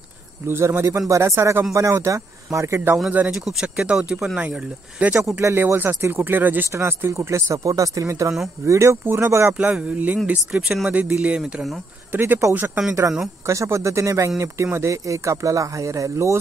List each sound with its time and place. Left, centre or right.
0.5 s speech: right
3.3 s speech: centre
5.4 s speech: right
6.7 s speech: right
9.0 s speech: right
9.6 s speech: centre
10.9 s speech: centre
12.1 s speech: right
13.5 s speech: right